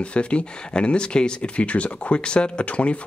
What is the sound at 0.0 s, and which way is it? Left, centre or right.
Speech, left.